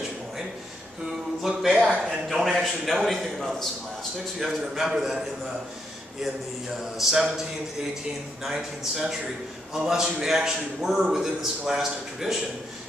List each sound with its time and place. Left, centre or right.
1.4 s a man's voice: centre
4.4 s a man's voice: centre
6.7 s a man's voice: centre
8.5 s a man's voice: centre